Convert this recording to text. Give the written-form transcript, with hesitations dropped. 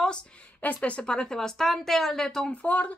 Este se parece bastante al de Tom Ford.